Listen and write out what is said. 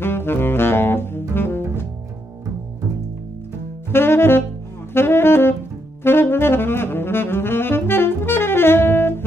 (no speech)